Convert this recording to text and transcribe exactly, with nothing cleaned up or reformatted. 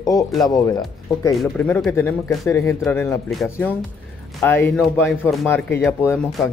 O la bóveda. Ok, lo primero que tenemos que hacer es entrar en la aplicación. Ahí nos va a informar que ya podemos canjear.